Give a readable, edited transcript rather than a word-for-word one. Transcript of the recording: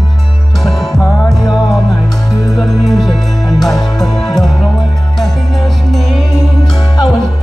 So but you party all night to the music and lights, but you don't know what happiness means. I was.